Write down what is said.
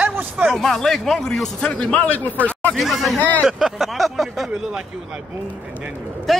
Was first. Bro, my leg longer than yours, so technically my leg went first. From my point of view, it looked like it was like boom and then you.